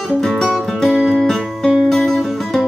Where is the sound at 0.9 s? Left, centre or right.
Centre.